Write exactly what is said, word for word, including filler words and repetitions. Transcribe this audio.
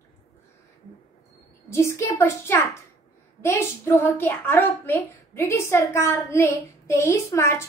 जिसके पश्चात देशद्रोह के आरोप में ब्रिटिश सरकार ने तेईस मार्च।